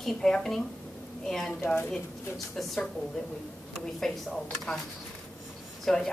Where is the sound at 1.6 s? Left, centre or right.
Left.